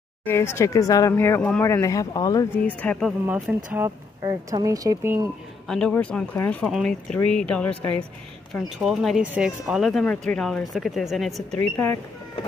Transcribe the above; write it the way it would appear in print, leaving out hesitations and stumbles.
Guys, check this out. I'm here at Walmart and they have all of these type of muffin top or tummy shaping underwears on clearance for only $3, guys. From $12.96. All of them are $3. Look at this, and it's a 3-pack.